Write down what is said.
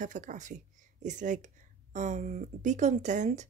Have a coffee. It's like, be content.